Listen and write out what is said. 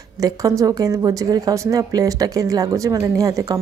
ଦେଖନ୍ତୁ ସବୁ କେମିତି ଭୋଜି କରି ଖାଉଛନ୍ତି ଆଉ ପ୍ଲେସ୍ଟା କେମିତି ଲାଗୁଛି, ମୋତେ ନିହାତି।